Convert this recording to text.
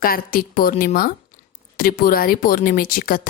कार्तिक पौर्णिमा, त्रिपुरारी पौर्णिमेची कथा.